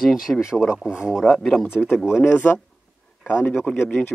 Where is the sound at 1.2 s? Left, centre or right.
Centre.